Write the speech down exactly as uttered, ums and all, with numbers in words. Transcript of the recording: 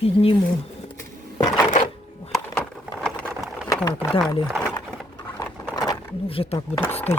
Підніму. Так, далі. Ну, вже так будуть стояти.